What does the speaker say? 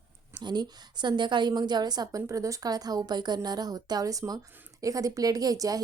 आणि संध्याकाळी मग ज्यावेळेस आपण प्रदोष काळात हा उपाय करणार आहोत त्यावेळेस मग एखादी प्लेट घ्यायची आहे.